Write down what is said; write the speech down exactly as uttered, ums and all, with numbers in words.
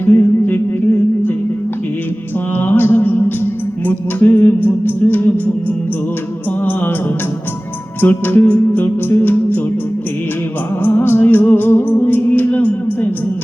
തെക്ക് തെക്കേ പാടം, മുത്ത് മുത്ത് മുന്തോൾ പാടം, തൊട്ട് തൊട്ട് തൊട്ടേ വായോ ഇളം.